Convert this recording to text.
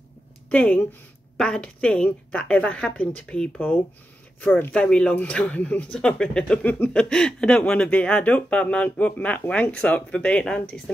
Bad thing that ever happened to people for a very long time. I'm sorry. I don't want to be had up by Matt Wanksock for being anti-Semitic.